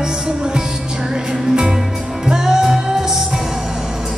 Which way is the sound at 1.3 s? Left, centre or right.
Centre.